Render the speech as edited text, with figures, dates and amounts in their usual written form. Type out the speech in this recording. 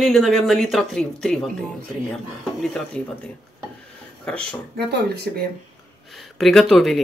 Наверное, литра 3 воды, ну, примерно. Литра 3 воды. Хорошо. Готовили себе. Приготовили.